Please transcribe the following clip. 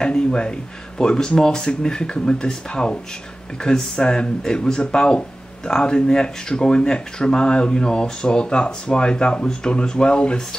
Anyway, but it was more significant with this pouch because it was about adding the extra, going the extra mile, you know, so that's why that was done as well this